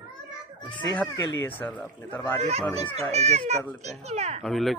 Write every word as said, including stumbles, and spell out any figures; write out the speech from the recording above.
सेहत के लिए सर अपने दरवाजे पर इसका एडजस्ट कर लेते हैं। अभी।